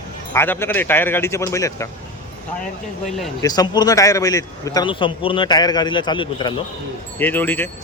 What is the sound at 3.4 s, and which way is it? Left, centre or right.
A man's voice, centre.